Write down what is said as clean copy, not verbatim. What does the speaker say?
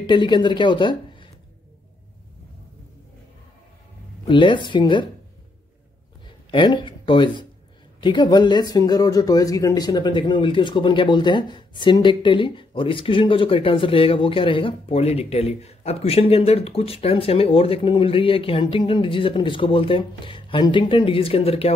के अंदर क्या होता है? Less finger and toys, ठीक है। One less finger और जो टॉयज की कंडीशन अपन देखने को मिलती है उसको अपन क्या बोलते हैं? सिंडेक्टेली। और इस क्वेश्चन का जो करेक्ट आंसर रहेगा वो क्या रहेगा? पॉलीडिक्टेली। अब क्वेश्चन के अंदर कुछ टर्म्स हमें और देखने को मिल रही है कि हंटिंगटन डिजीज अपन किसको बोलते हैं। हंटिंगटन डिजीज के अंदर क्या